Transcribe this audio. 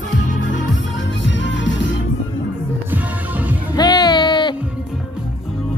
Hey!